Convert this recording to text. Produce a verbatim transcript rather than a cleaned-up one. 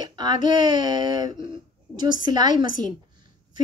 आगे जो सिलाई मशीन।